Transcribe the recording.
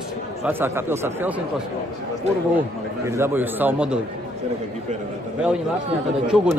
Vecākā pilsēta Helsinkos, Porvoo, ir dabūjusi savu modelīti. Vēl viņa lepnijā tāda čuguna.